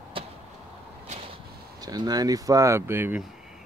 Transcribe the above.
1095, baby.